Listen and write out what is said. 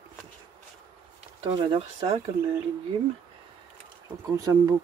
Pourtant, j'adore ça comme légume. J'en consomme beaucoup.